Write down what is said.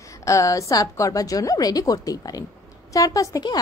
Serve করবার জন্য ready করতেই পারেন। চারপাশ থেকে।